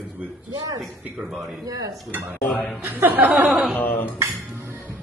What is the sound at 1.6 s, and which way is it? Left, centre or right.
Speech, right.